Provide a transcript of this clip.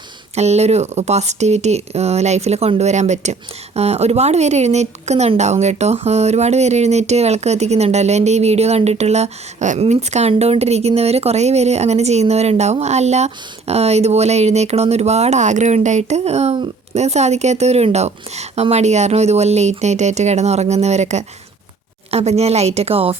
നല്ലൊരു പോസിറ്റിവിറ്റി ലൈഫിൽ കൊണ്ടുവരാൻ പറ്റും. ഒരുപാട് പേര് എഴുന്നേൽക്കുന്നുണ്ടാവും കേട്ടോ. ഒരുപാട് പേര് എഴുന്നേറ്റ് വിളക്ക് കത്തിക്കുന്നുണ്ടല്ലോ. എന്റെ ഈ വീഡിയോ കണ്ടിട്ടുള്ള, മീൻസ് കണ്ടുകൊണ്ടിരിക്കുന്നവർ കുറേ പേര് അങ്ങനെ ചെയ്യുന്നവരുണ്ടാവും. അല്ല, ഇതുപോലെ എഴുന്നേൽക്കണമെന്ന് ഒരുപാട് ആഗ്രഹം ഉണ്ടായിട്ട് സാധിക്കാത്തവരും ഉണ്ടാവും. മടി കാരണം ഇതുപോലെ ലേറ്റ് നൈറ്റായിട്ട് കിടന്നുറങ്ങുന്നവരൊക്കെ. അപ്പം ഞാൻ ലൈറ്റൊക്കെ ഓഫ്.